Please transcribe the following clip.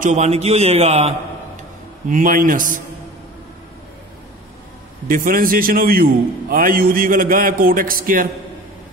چوں 1 کی ہو جائے گا؟ Minus differentiation of u, آ u دی جگہ لگا ہے cot x square.